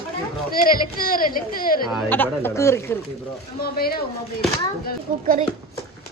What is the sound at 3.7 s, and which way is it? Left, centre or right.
Speech, left.